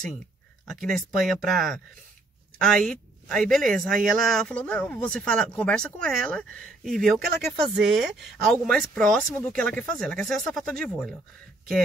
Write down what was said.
Sim, aqui na Espanha pra... Aí beleza. Aí ela falou, não, você fala, conversa com ela e vê o que ela quer fazer, algo mais próximo do que ela quer fazer. Ela quer ser azafata de voo, que é.